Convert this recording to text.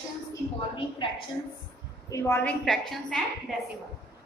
Involving fractions and decimal.